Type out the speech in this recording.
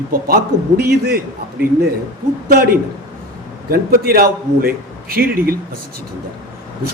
இப்போ பார்க்க முடியுது அப்படின்னு கூத்தாடினார். கணபதி ராவ் மூலே ஷீரடியில் வசிச்சிட்டு இருந்தார்.